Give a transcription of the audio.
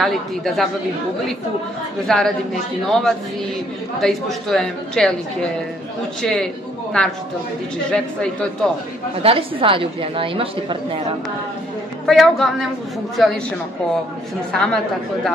Reality, da zabavim publiku, da zaradim neki novac i da ispoštujem čelnike kuće, naročito DJ Žeksa, i to je to. A da li si zaljubljena? Imaš li partnera? Pa ja uglavnom ne mogu da funkcionišem ako sam sama, tako da.